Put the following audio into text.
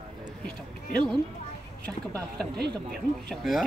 Is dat Willem? Zeg ik op afstand, is dat Willem? Zeg ik, Ja?